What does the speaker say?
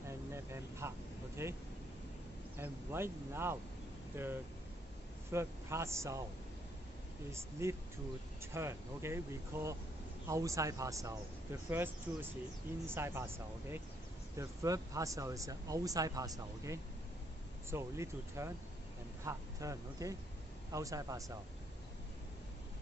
And left hand 拍, okay? And right now, the third 拍手 is need to turn, okay? We call outside 拍手. The first two is the inside 拍手, okay? The third 拍手 is the outside 拍手, okay? So need to turn and 拍, turn, okay? Outside 拍手。